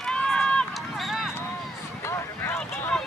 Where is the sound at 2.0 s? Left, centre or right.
Left.